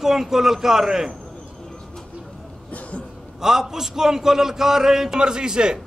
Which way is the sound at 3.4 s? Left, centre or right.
Centre.